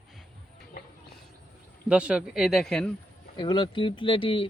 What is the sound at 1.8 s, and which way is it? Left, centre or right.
Speech, centre.